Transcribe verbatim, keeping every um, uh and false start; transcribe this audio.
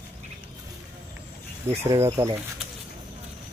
दुसऱ्या व्यताला आहे.